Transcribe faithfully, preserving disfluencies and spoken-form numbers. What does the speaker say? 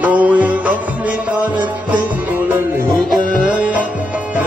وغفلت على الدين ولا الهداية.